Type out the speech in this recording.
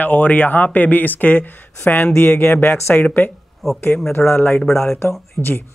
और यहाँ पे भी इसके फ़ैन दिए गए हैं बैक साइड पे। ओके, मैं थोड़ा लाइट बढ़ा लेता हूँ जी।